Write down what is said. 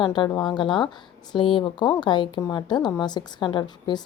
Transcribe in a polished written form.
100 வாங்கலாம். ஸ்லீவுக்கும் கைக்கு மட்டும் நம்ம 600 ருபீஸ்.